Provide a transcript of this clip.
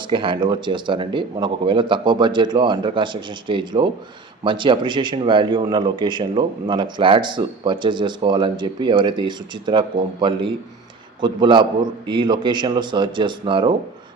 Hand over చేస్తారండి. మనకు ఒకవేళ తక్కువ బడ్జెట్లో, అండర్ కన్స్ట్రక్షన్ స్టేజ్లో, మంచి అప్రిషియేషన్ వాల్యూ ఉన్న లొకేషన్లో మనకు ఫ్లాట్స్ పర్చేస్ చేసుకోవాలని చెప్పి ఎవరైతే ఈ సుచిత్ర, కొంపల్లి, కుత్బుల్లాపూర్ ఈ లొకేషన్లో సర్చ్ చేస్తున్నారో.